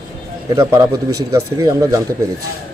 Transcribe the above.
এটা পাড়া প্রতিবেশীর কাছ থেকেই আমরা জানতে পেরেছি।